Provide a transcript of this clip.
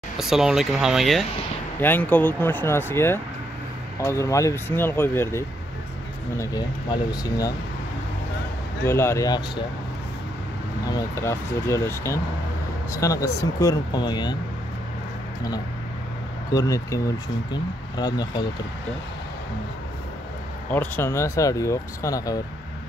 Assalomu alaykum hammaga. Yangi Cobalt mashinasiga hozir Malibu signal qo'yib berdik. Manaka Malibu signal. Joylari yaxshi. Hamma taraf zo'r joylashgan. Hech qanaqa sim ko'rinib qolmagan. Mana ko'rinayotgan bo'lishi mumkin. Родной holda turibdi. Ortiqcha narsalar yo'q, hech qanaqa bir.